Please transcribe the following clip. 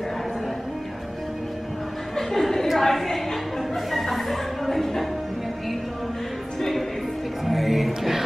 Your eyes. We have Angel.